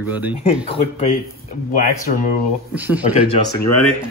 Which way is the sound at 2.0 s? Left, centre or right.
Left.